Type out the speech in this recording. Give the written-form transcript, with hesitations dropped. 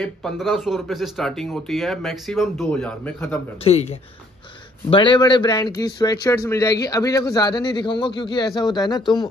1500 रुपए से स्टार्टिंग होती है, मैक्सिमम 2000 में खत्म कर। ठीक है, बड़े बड़े ब्रांड की स्वेट शर्ट्स मिल जाएगी। अभी देखो ज्यादा नहीं दिखाऊंगा क्योंकि ऐसा होता है ना, तुम